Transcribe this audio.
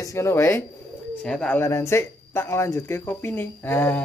Wis ngono wae. Saya tak leren sik, tak ngelanjutke kopi nih. Nah.